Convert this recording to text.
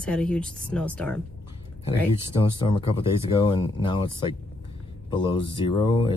Had a huge snowstorm. Had a huge snowstorm a couple days ago, and now it's like below zero.